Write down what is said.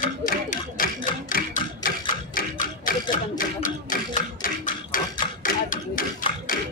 Taga Japan ka ba? Ha?